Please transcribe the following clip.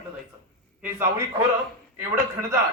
जायचं. हे जावळी खोरं एवढं घनदाट.